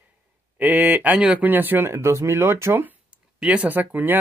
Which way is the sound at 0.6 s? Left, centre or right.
Right.